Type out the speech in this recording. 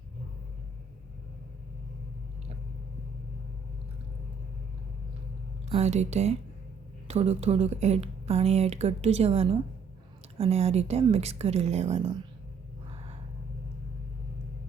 આ રીતે થોડુંક થોડુંક પાણી એડ કરતું જવાનું અને આ રીતે મિક્સ કરી લેવાનું.